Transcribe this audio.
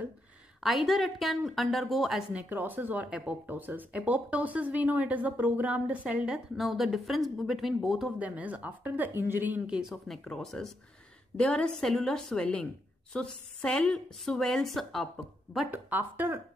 Either it can undergo as necrosis or apoptosis. Apoptosis, we know it is a programmed cell death. Now the difference between both of them is after the injury in case of necrosis, there is cellular swelling. So cell swells up, but after